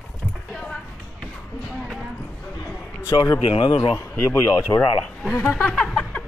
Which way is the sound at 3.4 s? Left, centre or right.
Left.